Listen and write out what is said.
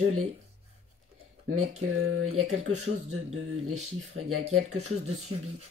Gelé, mais qu'il y a quelque chose de les chiffres, il y a quelque chose de subi.